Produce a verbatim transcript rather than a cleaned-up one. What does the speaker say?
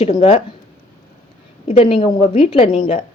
இதை நீங்கள் உங்கள் வீட்டில் நீங்கள்.